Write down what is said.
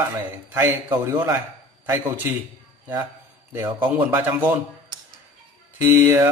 Bạn phải thay cầu diode này, thay cầu chì nhá, để có nguồn 300V. Thì.